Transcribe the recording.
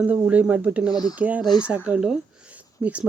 ಒಂದು ಹುಳಿ ಮಾಡಿಬಿಟ್ಟು ನಾವು ಅದಕ್ಕೆ ರೈಸ್ ಹಾಕ್ಕೊಂಡು ಮಿಕ್ಸ್.